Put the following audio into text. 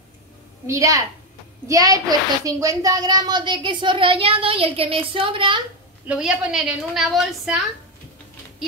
Mirad, ya he puesto 50 gramos de queso rallado y el que me sobra lo voy a poner en una bolsa.